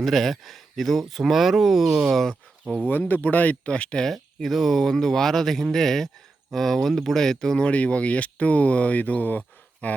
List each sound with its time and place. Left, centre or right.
0.0 s speech: centre
3.1 s speech: left
4.0 s speech: centre
7.7 s speech: left